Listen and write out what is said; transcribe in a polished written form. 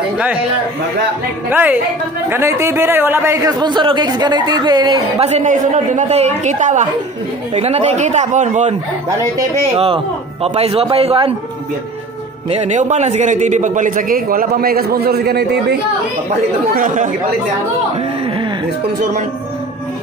Nay. Nay, Ganoy TV nay, wala pa yung sponsor og X Ganoy TV. Basin na isunod, di na tayo kita ba? Tignan na tayo kita, bon, bon. Ganoy TV. Oh, wapay kuan. Ni uban lang si Ganoy TV pagpalit sa cake, wala pa may sponsor si Ganoy TV. Pagpalit mo, gipalit niya. Sponsor man.